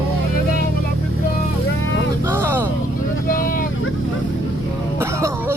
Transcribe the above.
Ayan na, malapit na. Malapit na.